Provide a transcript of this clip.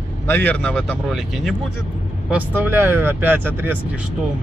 Наверное, в этом ролике не будет. Поставляю опять отрезки, что